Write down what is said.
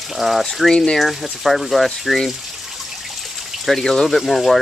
Screen there, that's a fiberglass screen. Try to get a little bit more water.